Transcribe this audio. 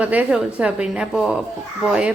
വെറുതെ ചോദിച്ചാ പിന്നെ പോയേ.